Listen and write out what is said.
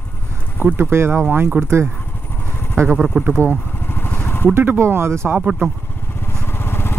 கூப்பிட்டு போய் ஏதாவது வாங்கி கொடுத்து அதுக்கப்புறம் கூப்பிட்டு போவோம், விட்டுட்டு போவோம், அது சாப்பிட்டோம்.